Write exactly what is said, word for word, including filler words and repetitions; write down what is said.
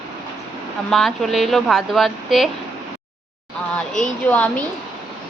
আর মা চলে এলো ভাত বাড়তে। আর এই যে আমি।